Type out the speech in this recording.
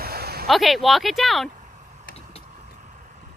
Okay, walk it down.